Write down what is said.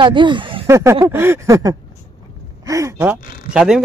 शादी। हाँ, शादी में।